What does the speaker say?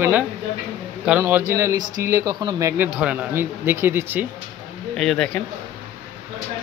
না, কারণ অরিজিনাল স্টিলে কখনো ম্যাগনেট ধরে না। আমি দেখিয়ে দিচ্ছি, এই যে দেখেন।